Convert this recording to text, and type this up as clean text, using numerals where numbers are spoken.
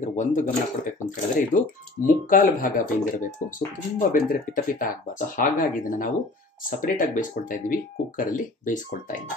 ಒಂದು ಗಮನ ಕೊಡಬೇಕು ಅಂತ ಹೇಳಿದ್ರೆ ಇದು ಮುಕ್ಕಾಲು ಭಾಗ ಬೆಂದಿರಬೇಕು. ಸೊ ತುಂಬ ಬೆಂದರೆ ಪಿತ ಪಿತ ಆಗಬಾರ್ದು. ಹಾಗಾಗಿ ಇದನ್ನು ನಾವು ಸಪ್ರೇಟಾಗಿ ಬೇಯಿಸ್ಕೊಳ್ತಾ ಇದ್ದೀವಿ, ಕುಕ್ಕರಲ್ಲಿ ಬೇಯಿಸ್ಕೊಳ್ತಾ ಇದ್ದೀವಿ.